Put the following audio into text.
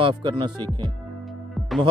माफ़ करना सीखें।